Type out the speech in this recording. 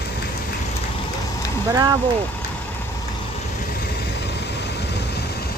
Bravo.